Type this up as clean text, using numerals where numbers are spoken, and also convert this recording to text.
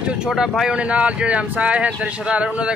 چھوٹا بھائی ہوݨی نال جیڑھے ہمسائے ہن تے رشتہ دار، انہاں دے